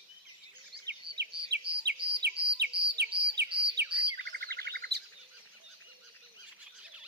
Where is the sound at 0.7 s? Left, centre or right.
Right.